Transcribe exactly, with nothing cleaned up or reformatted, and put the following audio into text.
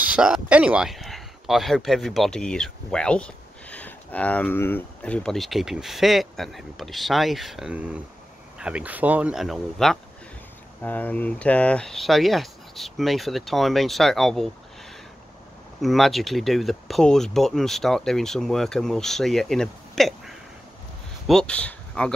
So anyway, I hope everybody is well. Um, everybody's keeping fit and everybody's safe and having fun and all that. And, uh, so yeah, that's me for the time being. So I will magically do the pause button, start doing some work, and we'll see you in a bit. Whoops. I got